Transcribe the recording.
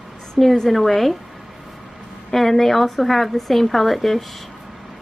Snoozing away. And they also have the same pellet dish.